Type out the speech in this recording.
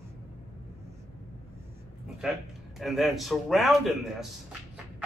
Okay, and then surrounding this